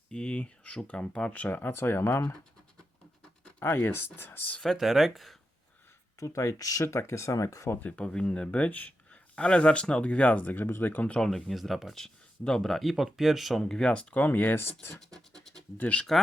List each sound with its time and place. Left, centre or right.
0.1 s speech: centre; by 2.3 s left
3.6 s speech: left
4.6 s speech: centre
6.1 s speech: left
6.8 s speech: left
7.9 s speech: centre
11.1 s speech: centre
13.6 s speech: centre
13.9 s speech: left
14.9 s scratch: centre
15.8 s speech: centre